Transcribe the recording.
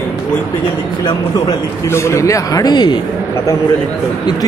ওই পেজে লিখছিলাম বলে ওরা লিখছিল বলে। ছেলে হাড়ে। খাতা মুড়ে লিখতে। তুই।